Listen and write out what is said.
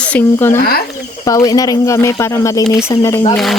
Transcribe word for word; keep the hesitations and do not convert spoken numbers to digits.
Singko na. Pauwi na rin kami para malinisan na rin yung